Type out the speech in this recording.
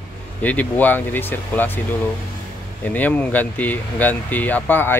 Jadi dibuang, jadi sirkulasi dulu. Intinya mengganti apa?